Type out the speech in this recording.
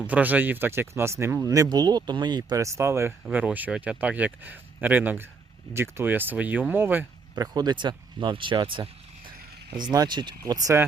Врожаїв, так як в нас не було, то ми її перестали вирощувати. А так як ринок диктує свої умови, приходиться навчатися. Значить, оце.